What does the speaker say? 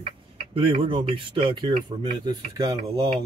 But anyway, we're going to be stuck here for a minute. This is kind of a long